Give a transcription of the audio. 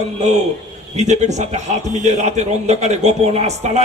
বিজেপির সাথে হাত মিলিয়ে রাতের অন্ধকারে গোপন আস্তানা।